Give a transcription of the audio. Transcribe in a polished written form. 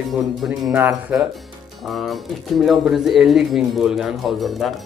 Buning narxi 2 150 000 bo'lgan hozirda.